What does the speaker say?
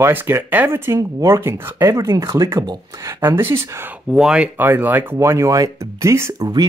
Device care, everything working, everything clickable. And this is why I like OneUI. This really